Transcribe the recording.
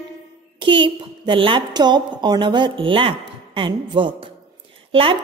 Keep the laptop on our lap and work.